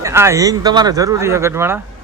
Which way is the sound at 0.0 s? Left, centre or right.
Centre.